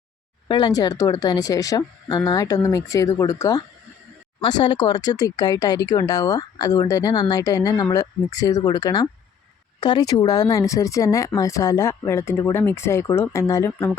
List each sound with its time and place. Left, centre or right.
0.4 s speech: centre